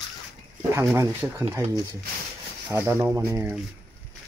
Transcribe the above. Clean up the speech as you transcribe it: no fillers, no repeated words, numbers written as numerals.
थांनानैसो खोन्थाहैनोसै आदानाव माने।